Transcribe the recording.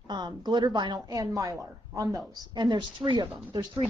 glitter vinyl and Mylar on those. And there's three of them. There's three